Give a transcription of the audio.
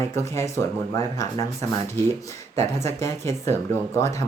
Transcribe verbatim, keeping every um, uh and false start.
ก็แค่สวดมนต์ไหว้พระนั่งสมาธิ แต่ถ้าจะแก้เคล็ดเสริมดวงก็ทำ